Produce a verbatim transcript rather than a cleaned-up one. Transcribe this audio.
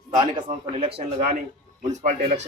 స్థానిక సంస్థల ఎలక్షన్లు కానీ, మున్సిపాలిటీ ఎలక్షన్.